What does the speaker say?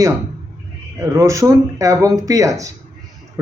রসুন এবং পেঁয়াজ।